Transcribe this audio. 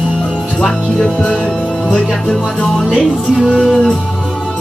Toi qui le peux, regarde-moi dans les yeux.